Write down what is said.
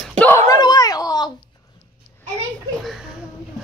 No, run away! Oh. And then creepy.